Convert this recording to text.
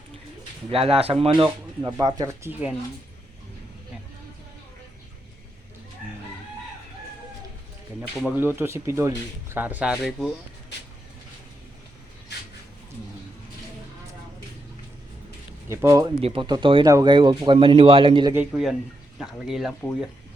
Naglalasang manok na butter chicken. Yan. Ganyan po magluto si Pidol. Sari-sari po. Hindi po totoo yun. Huwag po kayo maniniwalang nilagay ko yan. Nakalagay lang po yan.